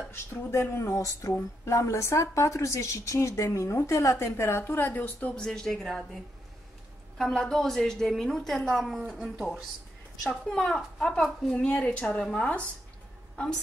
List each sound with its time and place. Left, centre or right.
0.1 s a woman's voice: left
5.3 s a woman's voice: centre
10.2 s a woman's voice: centre